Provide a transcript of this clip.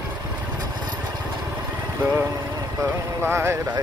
Đường tương lai đầy.